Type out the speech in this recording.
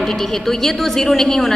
है, तो ये तो ज़ीरो नहीं होना।